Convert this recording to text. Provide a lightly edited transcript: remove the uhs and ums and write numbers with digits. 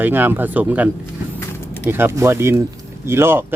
วยงามผสมกัน นี่ครับบัวดินอีลอก